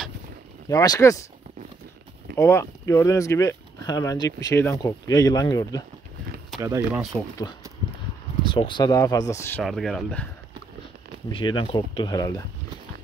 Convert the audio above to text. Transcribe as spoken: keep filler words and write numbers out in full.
Yavaş kız. Ova gördüğünüz gibi hemencik bir şeyden korktu. Ya yılan gördü ya da yılan soktu. Soksa daha fazla sıçrardık herhalde. Bir şeyden korktu herhalde.